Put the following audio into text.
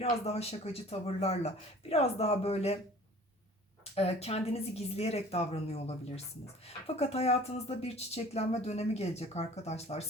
Biraz daha şakacı tavırlarla, biraz daha böyle kendinizi gizleyerek davranıyor olabilirsiniz. Fakat hayatınızda bir çiçeklenme dönemi gelecek arkadaşlar.